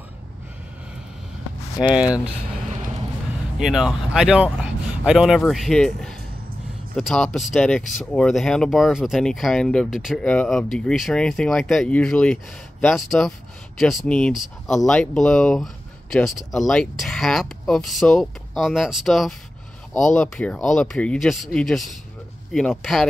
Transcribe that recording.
And you know, I don't ever hit the top aesthetics or the handlebars with any kind of degreaser or anything like that. Usually that stuff just needs a light blow, just a light tap of soap on that stuff, all up here, all up here. You just, you know, pat.